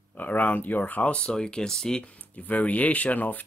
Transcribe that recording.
around your house so you can see the variation of